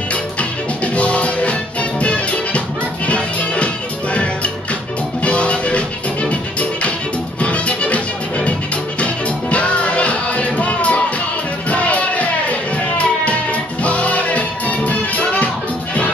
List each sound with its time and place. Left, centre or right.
0.9 s music: left